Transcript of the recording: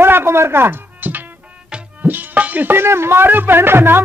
कुमार का किसी ने मारू बहन का नाम।